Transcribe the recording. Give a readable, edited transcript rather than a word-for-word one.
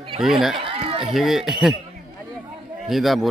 Hi na, hi da.